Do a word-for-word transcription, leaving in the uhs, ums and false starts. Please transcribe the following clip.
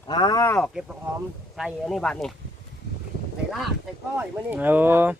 อ้าวเก็บผักหอมใส่อันนี้บาดนี่ ใส่ลาบใส่ก้อยมานี่ โอ้